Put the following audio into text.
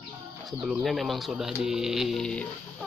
Sebelumnya memang sudah di.